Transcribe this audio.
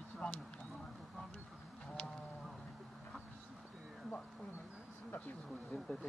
一番の。まあ、全体。